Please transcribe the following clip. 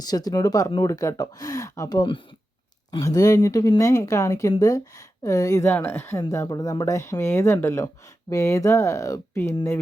വിശ്വത്തിനോട് പറഞ്ഞു കൊടുക്കുക കേട്ടോ. അപ്പം അത് കഴിഞ്ഞിട്ട് പിന്നെ കാണിക്കുന്നത് ഇതാണ്, എന്താ പറയുക, നമ്മുടെ വേദ ഉണ്ടല്ലോ, വേദ പിന്നെ.